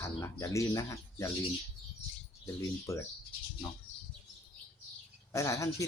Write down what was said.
คัญนะอย่าลืมนะฮะอย่าลืมเปิดเนาะ หลายๆท่านที่